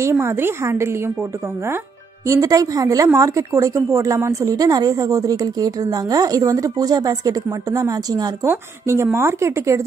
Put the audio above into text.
மாதிரி ஹேண்டில்லையும் போட்டுக்கோங்க. இந்த டைப் ஹேண்டில் மார்க்கெட் கூடைக்கும் போடலாமான்னு சொல்லிட்டு நிறைய சகோதரிகள் கேட்டிருந்தாங்க. இது வந்துட்டு பூஜா பேஸ்கெட்டுக்கு மட்டும்தான் மேட்சிங்காக இருக்கும். நீங்கள் மார்க்கெட்டுக்கு எடுத்து